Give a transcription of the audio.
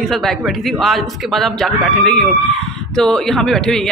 के साथ बाइक पे बैठी थी, आज उसके बाद अब जाकर बैठने लगी हूँ, तो यहाँ पे बैठी हुई है।